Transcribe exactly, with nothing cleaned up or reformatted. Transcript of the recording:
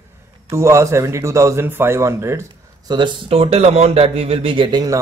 to our seventy-two thousand five hundred. So the total amount that we will be getting now.